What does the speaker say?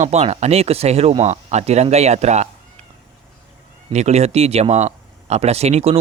પણ અનેક શહેરોમાં આ તિરંગા યાત્રા નીકળી હતી, જેમાં આપણા સૈનિકોનું.